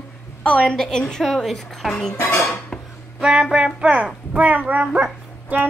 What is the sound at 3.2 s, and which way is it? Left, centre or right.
A woman's voice, centre.